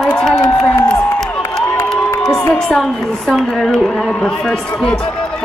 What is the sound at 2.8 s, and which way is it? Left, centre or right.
A woman's voice, centre.